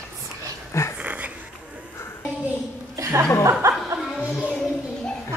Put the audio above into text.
I like everything.